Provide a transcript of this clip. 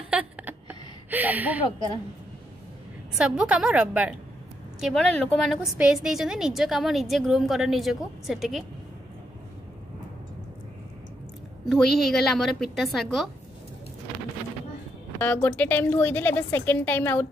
ସବୁ ପ୍ରକାର। ସବୁ କାମ ରବିବାର। କେବଳ ଲୋକମାନଙ୍କୁ ସ୍ପେସ୍ ଦେଇଛନ୍ତି, ନିଜ କାମ ନିଜେ ଗ୍ରୁମ୍ କର ନିଜକୁ, ସେତିକି। ଧୋଇ ହେଇଗଲା ଆମର ପିତା ଶାଗ। ଗୋଟେ ଟାଇମ୍ ଧୋଇଦେଲେ, ଏବେ ସେକେଣ୍ଡ ଟାଇମ୍ ଆଉ।